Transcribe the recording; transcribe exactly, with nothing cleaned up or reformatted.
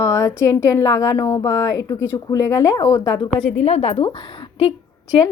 Chain ten লাগানো বা একটু কিছু খুলে গেলে ও দাদুর কাছে দিলে দাদু ঠিক চেন।